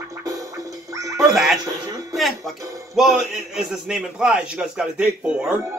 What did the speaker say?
Or that. Treasure? Eh, fuck it. Well, as this name implies, you guys gotta dig for.